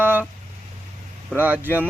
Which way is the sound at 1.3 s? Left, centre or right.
Right.